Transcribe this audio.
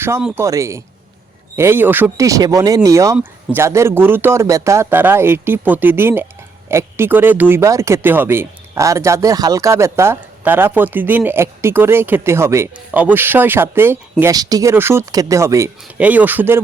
উপশম করে। এই ওষুধটি সেবনের নিয়ম, যাদের গুরুতর ব্যথা তারা এটি প্রতিদিন একটি করে দুইবার খেতে হবে, আর যাদের হালকা ব্যথা তারা প্রতিদিন একটি করে খেতে হবে। অবশ্যই সাথে গ্যাস্ট্রিকের ওষুধ খেতে হবে। এই ওষুধের।